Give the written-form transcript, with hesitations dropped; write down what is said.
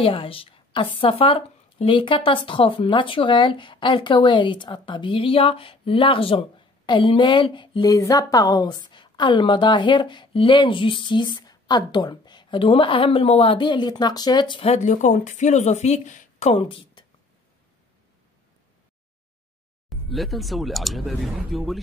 Voyage السفر، les catastrophes naturelles الكوارث الطبيعية، l'argent المال، les apparences المظاهر، l'injustice الظلم. هادو هما أهم المواضيع اللي تناقشات في هاد le conte philosophique Candide. لا تنسوا الإعجاب بالفيديو.